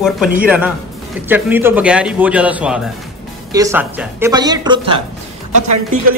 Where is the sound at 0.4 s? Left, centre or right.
Centre.